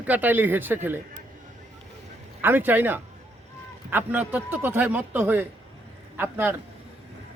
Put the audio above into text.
কাটাইলি হেসে খেলে। আমি চাই না আপনার তত্ত্ব কথায় মত্ত হয়ে আপনার।